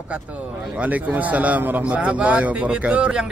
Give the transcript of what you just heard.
Waalaikumsalam warahmatullahi wabarakatuh. Yang